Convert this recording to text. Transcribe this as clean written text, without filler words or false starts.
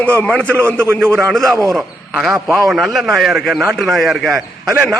உங்க மனசுல வந்து கொஞ்சம் ஒரு அனுதாபம் வரும். ஆகா பாவம் நல்ல நாயா இருக்க, நாட்டு நாயா இருக்க. அதுல.